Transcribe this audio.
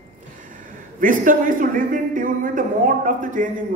Wisdom is to live in tune with the mode of the changing.